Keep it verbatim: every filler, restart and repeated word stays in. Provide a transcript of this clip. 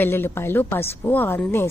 వెల్లుల్లిపాయలు, పసుపు అవన్నీ.